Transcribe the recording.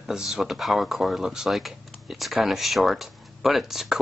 This is what the power cord looks like. It's kind of short, but it's cool.